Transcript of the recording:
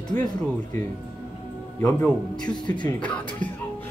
듀엣으로 이렇게 연병 튜스트 튜니까 둘이서.